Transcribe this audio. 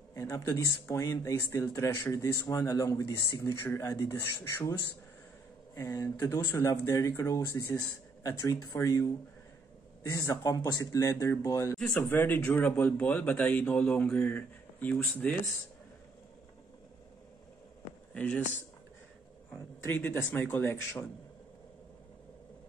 And up to this point, I still treasure this one along with his signature Adidas shoes. And to those who love Derrick Rose, this is a treat for you. This is a composite leather ball. This is a very durable ball, but I no longer use this. I just treat it as my collection.